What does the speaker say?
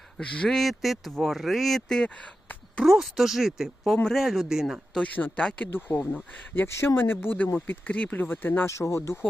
Жити, творити, просто жити, помре людина, точно так і духовно. Якщо ми не будемо підкріплювати нашого духовного